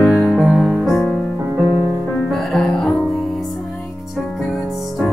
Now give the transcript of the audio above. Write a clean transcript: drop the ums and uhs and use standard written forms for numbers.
But I always liked a good story.